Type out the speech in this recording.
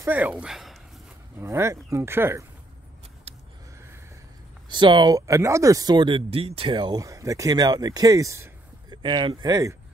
Failed. All right, okay. So another sordid detail that came out in the case, and hey,